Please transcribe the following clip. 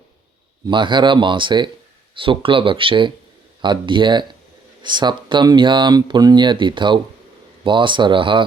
மகரமாசே சுக்லபக்ஷே அத்ய சப்தம்யாம் புண்ணியதிதௌ வாசரः.